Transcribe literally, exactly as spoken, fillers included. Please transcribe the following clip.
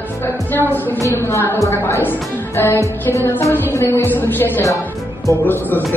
Na przykład widziałam swój film na The Wagabice, kiedy na cały dzień wynajmujesz sobie przyjaciela. Po prostu.